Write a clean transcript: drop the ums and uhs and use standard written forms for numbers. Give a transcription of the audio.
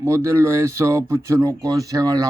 모델로 해서 붙여놓고 생활.